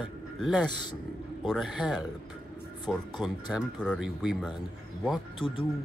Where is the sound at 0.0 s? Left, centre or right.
Centre.